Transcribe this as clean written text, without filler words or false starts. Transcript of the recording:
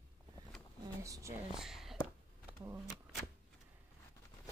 Let's just pull.